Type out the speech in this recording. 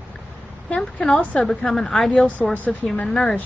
Hemp can also become an ideal source of human nourishment.